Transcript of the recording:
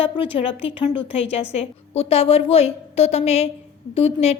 આપણું ઝડપથી ઠંડુ થઈ જશે. ઉતાવળ હોય તો તમે દૂધને